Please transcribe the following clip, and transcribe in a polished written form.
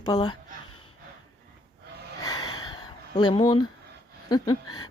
Пала лимон.